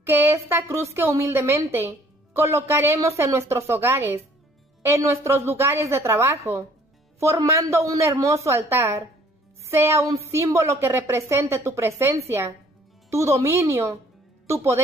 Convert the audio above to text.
Que esta cruz que humildemente colocaremos en nuestros hogares, en nuestros lugares de trabajo, formando un hermoso altar, sea un símbolo que represente tu presencia, tu dominio, tu poder.